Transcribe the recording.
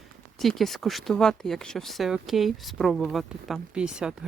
Тільки скуштувати, якщо все окей, спробувати там 50.